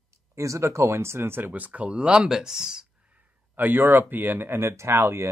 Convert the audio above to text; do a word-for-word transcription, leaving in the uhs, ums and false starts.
Is it a coincidence that it was Columbus, a European, an Italian,